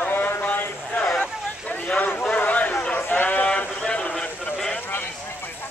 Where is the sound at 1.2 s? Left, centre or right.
Left.